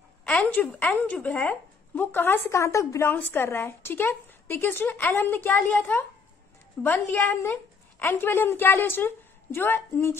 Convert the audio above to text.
N जो है वो कहाँ से कहाँ तक बिलोंग्स कर रहा है, ठीक है। देखिए स्टूडेंट, एन हमने क्या लिया था, 1 लिया है हमने। एन की वैल्यू हमने क्या लिया स्टूडेंट, जो नीचे।